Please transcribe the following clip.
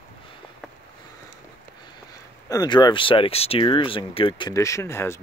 And the driver's side exterior is in good condition, has